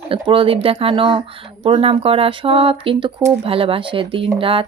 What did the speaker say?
প্রদীপ দেখানো, প্রণাম করা সব কিন্তু খুব ভালোবাসে। দিন রাত।